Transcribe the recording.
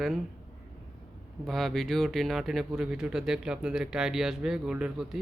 বা ভিডিওটি না টেনে পুরো ভিডিওটা দেখলে আপনাদের একটা আইডিয়া আসবে গোল্ডের প্রতি।